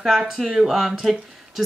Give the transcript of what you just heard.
Got to take just